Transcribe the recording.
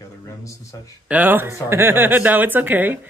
Other rims and such. Oh, Oh, sorry. No, it's okay.